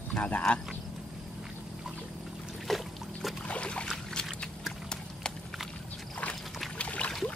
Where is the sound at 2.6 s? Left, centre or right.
Centre.